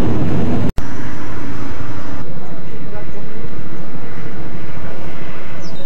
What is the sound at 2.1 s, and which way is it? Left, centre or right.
Vehicle, centre.